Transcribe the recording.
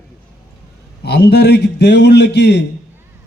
అందరికి దేవుళ్ళకి.